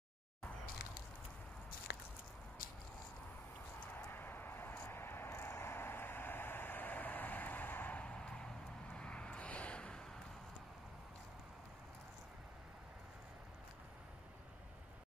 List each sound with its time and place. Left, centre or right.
3.8 s vehicle: left
8.0 s vehicle: centre